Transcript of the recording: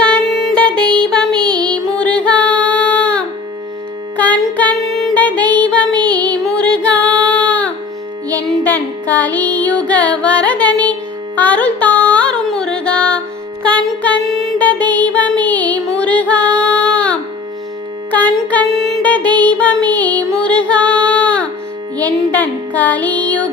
கண்ட தெய்வமே முருகா, கண் கண்ட தெய்வமே முருகா, எந்தன் கலியுக வரதனே அருள் தாரும் முருகா. கண் கண்ட தெய்வமே முருகா, கண் கண்ட தெய்வமே முருகா, எந்தன் கலியுக.